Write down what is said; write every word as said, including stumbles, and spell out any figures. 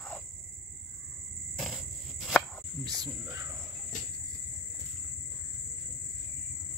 বিসমিল্লাহ।